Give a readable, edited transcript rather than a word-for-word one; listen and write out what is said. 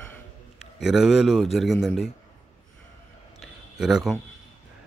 20,000 జరిగిందండి ఈ రకం.